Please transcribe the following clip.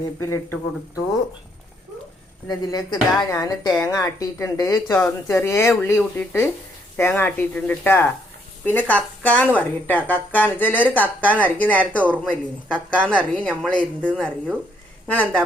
വേപ്പിലിട്ട് കൊടുത്തു. പിന്നെ ഇതിലേക്ക് ഇതാ ഞാൻ തേങ്ങ ആട്ടിയിട്ടുണ്ട്. ചെറിയ ഉള്ളി കൂട്ടിയിട്ട് തേങ്ങ ആട്ടിയിട്ടുണ്ട് കേട്ടോ. പിന്നെ കക്കാന്ന് പറയും കേട്ടോ. കക്കാന്ന് ചിലർ കക്കാന്ന് അറിയും, നേരത്തെ ഓർമ്മയില്ലേ, കക്കാന്ന് അറിയും, നമ്മൾ എന്തെന്ന് അറിയൂ. നിങ്ങളെന്താ?